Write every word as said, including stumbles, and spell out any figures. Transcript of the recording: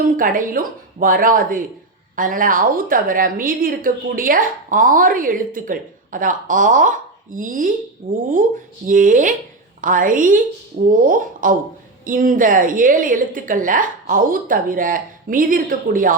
கடையிலும் வராது. அதனால் ஔ தவிர மீதி இருக்கக்கூடிய ஆறு எழுத்துக்கள், அதான் ஆ, இ, உ, ஏ, ஐ, ஓ, ஔ, இந்த ஏழு எழுத்துக்களில் ஔ தவிர மீதி இருக்கக்கூடிய.